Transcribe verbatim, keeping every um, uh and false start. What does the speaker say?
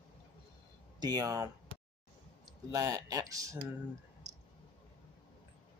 The um Latin action.